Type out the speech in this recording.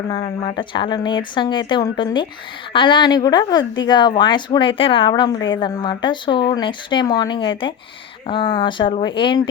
అనమాట. చాలా నీరసంగా అయితే ఉంటుంది. అలా అని కూడా కొద్దిగా వాయిస్ కూడా అయితే రావడం లేదనమాట. So next day morning అయితే అసలు ఏంటి.